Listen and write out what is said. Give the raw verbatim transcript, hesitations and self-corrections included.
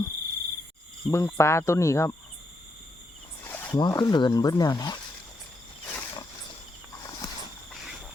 เบิ่งปลาตัวนี้ครับ หัวก็เลือนเบิดแนวนี้